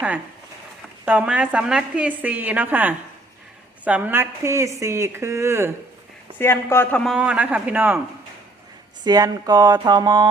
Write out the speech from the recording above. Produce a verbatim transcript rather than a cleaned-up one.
ค่ะ ต่อมาสำนักที่สี่เนาะค่ะ สำนักที่สี่คือ เซียนกทมนะคะพี่น้อง เซียนกทม.